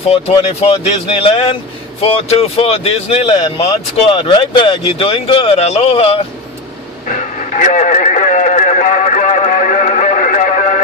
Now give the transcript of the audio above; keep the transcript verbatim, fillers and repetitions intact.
four twenty-four Disneyland, four two four Disneyland, Mod Squad, right back. You're doing good. Aloha. Yo, take care out there, Mod Squad, all your other brothers out there.